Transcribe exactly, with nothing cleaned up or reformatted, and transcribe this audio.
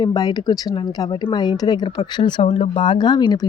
నేను బయట కూర్చున్నాను కాబట్టి మా ఇంటి దగ్గర పక్షుల సౌండ్లు బాగా వినిపి.